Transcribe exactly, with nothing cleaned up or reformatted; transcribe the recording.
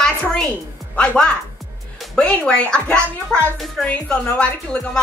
My screen? Like, why? But anyway, I got me a privacy screen so nobody can look on my